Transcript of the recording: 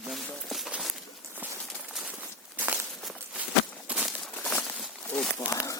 Опа.